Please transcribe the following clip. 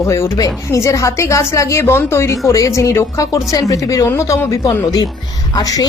হয়ে উঠবে। নিজের হাতে গাছ লাগিয়ে বন তৈরি করে যিনি রক্ষা করছেন পৃথিবীর অন্যতম বিপন্ন দ্বীপ, আর সেই।